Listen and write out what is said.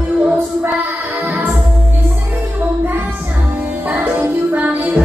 You want to ride. You say you want passion, I think you found it.